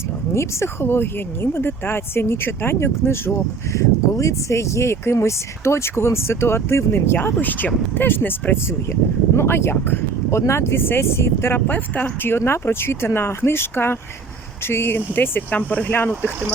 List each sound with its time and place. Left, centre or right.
0.3 s speech: left
12.3 s speech: left